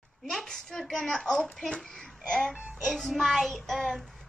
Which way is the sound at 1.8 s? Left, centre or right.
Centre.